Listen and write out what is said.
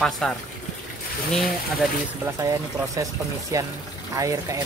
Pasar. Ini ada di sebelah saya ini proses pengisian air ke.